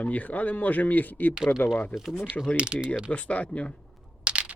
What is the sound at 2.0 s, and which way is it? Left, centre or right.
Speech, centre.